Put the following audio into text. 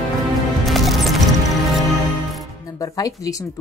Number 5 Drishyam 2।